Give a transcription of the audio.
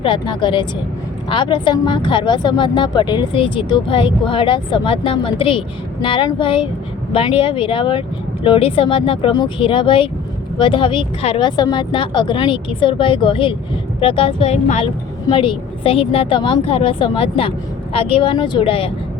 પ્રાર્થના કરે છે. આ પ્રસંગમાં ખારવા સમાજના પટેલ શ્રી જીતુભાઈ કુહાડા, સમાજના મંત્રી નારણભાઈ બાંડિયા, વેરાવળ લોડી સમાજના પ્રમુખ હીરાભાઈ વધાવી, ખારવા સમાજના અગ્રણી કિશોરભાઈ ગોહિલ, પ્રકાશભાઈ માલમડી સહિતના તમામ ખારવા સમાજના આગેવાનો જોડાયા.